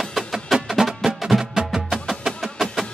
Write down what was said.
(no speech)